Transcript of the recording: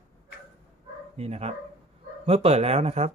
นี่นะครับ เมื่อเปิดแล้วนะครับ